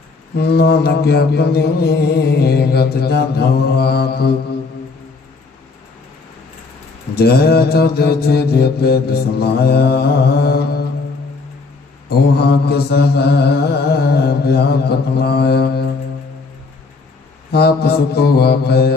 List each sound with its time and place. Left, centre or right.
0.3 s mantra: left
7.2 s mantra: left
12.0 s mantra: left
17.5 s mantra: left